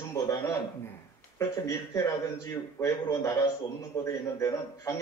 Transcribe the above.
보다는 그렇게 밀폐라든지 외부로 나갈 수 없는 곳에 있는 데는.